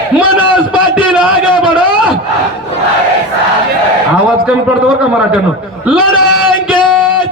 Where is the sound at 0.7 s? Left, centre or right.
Centre.